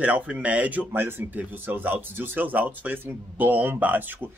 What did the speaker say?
Geral foi médio, mas assim, teve os seus altos e os seus altos foi assim, bombástico.